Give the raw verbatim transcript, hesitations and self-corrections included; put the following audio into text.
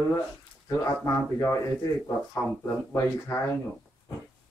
ធ្វើអត់បានប្រយោជន៍អីទេគាត់ខំប្រឹងបីខែញោម។